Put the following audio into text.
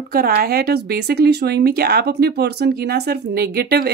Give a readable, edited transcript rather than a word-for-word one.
कराया है, it is basically showing me कि आप अपने पर्सन की ना सिर्फ नेगेटिव।